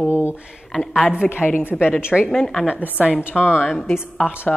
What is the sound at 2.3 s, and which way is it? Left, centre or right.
Speech, centre.